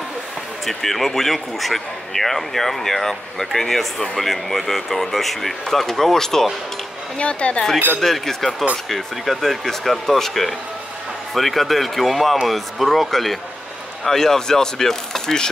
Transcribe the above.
Теперь мы будем кушать. Ням-ням-ням. Наконец-то, блин, мы до этого дошли. Так, у кого что? Мне вот это. Фрикадельки с картошкой, фрикадельки с картошкой. Фрикадельки у мамы с брокколи. А я взял себе fish.